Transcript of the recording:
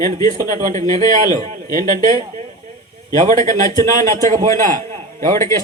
నేను తీసుకున్నటువంటి నిర్ణయాలు ఏంటంటే, ఎవరికి నచ్చినా నచ్చకపోయినా, ఎవరికి.